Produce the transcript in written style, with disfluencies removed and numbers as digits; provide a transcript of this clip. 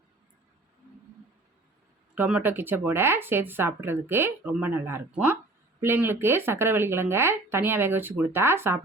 Tomato கிச்சப்போட சேர்த்து சாப்பிட்றதுக்கு ரொம்ப நல்லாயிருக்கும். பிள்ளைங்களுக்கு சர்க்கரைவள்ளி கிழங்க தனியாக வேக வச்சு கொடுத்தா சாப்பிட.